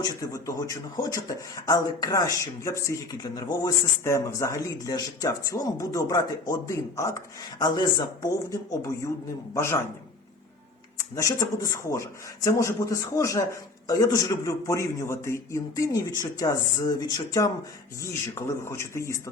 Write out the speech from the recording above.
Хочете ви того чи не хочете, але кращим для психіки, для нервової системи, взагалі для життя в цілому буде обрати один акт, але за повним обоюдним бажанням. На що це буде схоже? Це може бути схоже. Я дуже люблю порівнювати інтимні відчуття з відчуттям їжі, коли ви хочете їсти.